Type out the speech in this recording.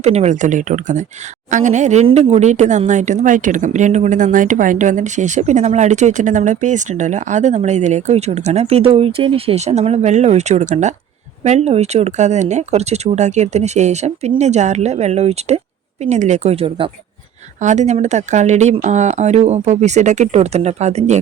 പിന്നെ വെളുത്തുള്ളി ഇട്ട് കൊടുക്കുന്നത്. അങ്ങനെ രണ്ടും കൂടിയിട്ട് നന്നായിട്ടൊന്ന് വഴറ്റിയെടുക്കും. രണ്ടും കൂടി നന്നായിട്ട് വഴറ്റി വന്നതിന് ശേഷം പിന്നെ നമ്മൾ അടിച്ചു വെച്ചിട്ട് നമ്മുടെ പേസ്റ്റ് ഉണ്ടല്ലോ, അത് നമ്മൾ ഇതിലേക്ക് ഒഴിച്ചു കൊടുക്കണം. അപ്പോൾ ഇത് ഒഴിച്ചതിന് ശേഷം നമ്മൾ വെള്ളം ഒഴിച്ചു കൊടുക്കണ്ട. വെള്ളം ഒഴിച്ചു കൊടുക്കാതെ തന്നെ കുറച്ച് ചൂടാക്കി എടുത്തതിന് ശേഷം പിന്നെ ജാറിൽ വെള്ളം ഒഴിച്ചിട്ട് പിന്നെ ഇതിലേക്ക് ഒഴിച്ചു കൊടുക്കാം. ആദ്യം നമ്മുടെ തക്കാളിയുടെയും ഒരു പോപ്പി സീഡൊക്കെ ഇട്ട് കൊടുത്തിട്ടുണ്ട്. അപ്പോൾ അതിന്റെ.